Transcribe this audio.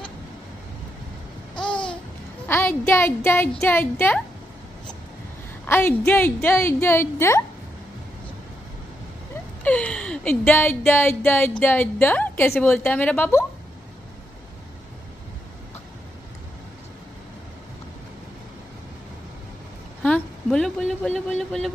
अड्डा अड्डा अड्डा अड्डा अड्डा अड्डा अड्डा अड्डा अड्डा अड्डा अड्डा अड्डा। कैसे बोलता है मेरा बाबू? हाँ बोलो बोलो बोलो बोलो बोलो।